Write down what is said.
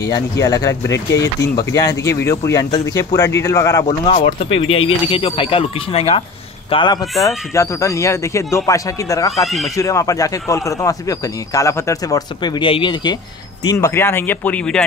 यानी कि अलग अलग ब्रेड के ये तीन बकरियां हैं। देखिए वीडियो पूरी एंड तक देखिए, पूरा डिटेल वगैरह बोलूँगा। व्हाट्सएप पे वीडियो आई हुई है। देखिए जो भाई का लोकेशन आएगा काला पत्थर सुजात होटल नियर, देखिए दो पाशा की दरगाह काफ़ी मशहूर है, वहाँ पर जाके कॉल करो तो वहाँ से भी आप कर लेंगे। काला पत्थर से व्हाट्सएप पे वीडियो आई हुई है। देखिए तीन बकरियाँ रहेंगे, पूरी वीडियो।